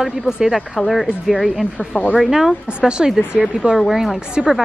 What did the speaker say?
A lot of people say that color is very in for fall right now, especially this year. People are wearing like super